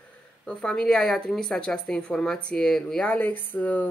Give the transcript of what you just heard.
Familia i-a trimis această informație lui Alex.